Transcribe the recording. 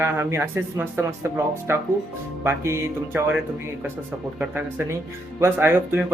आम्ही असेच मस्त मस्त ब्लॉग्स टाकू. बाकी तुमच्यावर आहे, तुम्ही कसं सपोर्ट करता कसं नाही. बस, I hope तुम्ही.